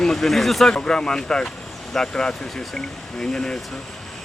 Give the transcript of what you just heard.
Programme అంతా doctor association, engineers.